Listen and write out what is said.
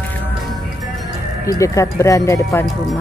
Di dekat beranda depan rumah.